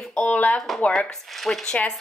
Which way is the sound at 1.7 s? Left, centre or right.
Left.